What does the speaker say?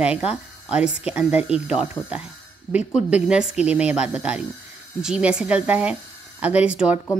जाएगा और इसके अंदर एक डॉट होता है। बिल्कुल बिगनर्स के लिए मैं ये बात बता रही हूँ। जीम ऐसे डलता है, अगर इस डॉट को।